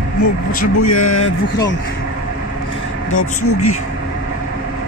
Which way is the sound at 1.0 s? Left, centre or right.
Centre.